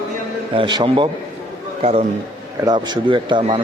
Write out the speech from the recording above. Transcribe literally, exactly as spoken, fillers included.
সম্ভব, কারণ এটা শুধু একটা মানুষ।